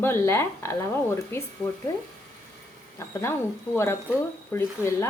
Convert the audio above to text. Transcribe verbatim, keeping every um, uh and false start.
இல்லை, அளவாக ஒரு பீஸ் போட்டு, அப்போ தான் உப்பு, உரப்பு, புளிப்பு எல்லாம்.